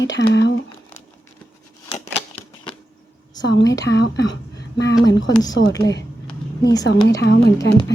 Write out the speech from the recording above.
เท้า สองไม้เท้าอ้าวมาเหมือนคนโสดเลย มีสองไม้เท้าเหมือนกัน